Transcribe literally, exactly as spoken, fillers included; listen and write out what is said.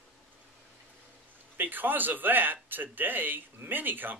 Because of that, today many companies